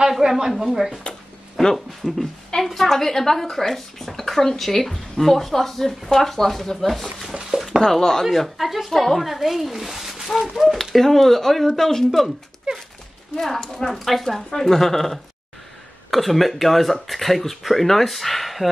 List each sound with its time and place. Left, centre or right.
0.3 s speech: centre
2.6 s speech: centre
8.3 s speech: centre
12.7 s speech: right
13.4 s speech: centre